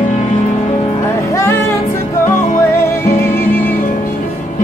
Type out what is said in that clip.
I had to go away.